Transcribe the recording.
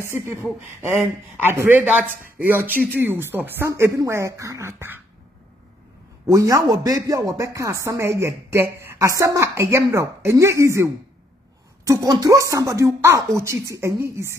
See people and I pray that your cheating you will stop. Some ebinom ɛyɛ character. Ohia wɔ baabi a wɔbɛka asɛm a ɛyɛ dɛ, asɛm a ɛyɛ mmerɛw, ɛnyɛ easy o. To control somebody a ɔcheat ɛnyɛ easy.